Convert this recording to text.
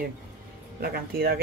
La cantidad que